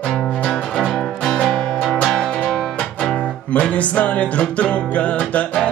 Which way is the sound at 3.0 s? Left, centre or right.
Centre.